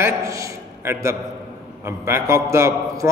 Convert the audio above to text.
At the back of the